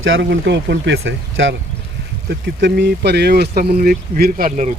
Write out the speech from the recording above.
4 गुंठ open space आहे 4, तर तिथं मी पर्याय व्यवस्था म्हणून एक विहीर काढणार होतो.